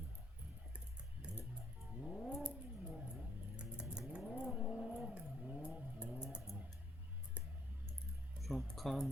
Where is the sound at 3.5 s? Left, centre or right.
Centre.